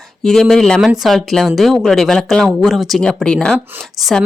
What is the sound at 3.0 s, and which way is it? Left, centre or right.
Speech, centre.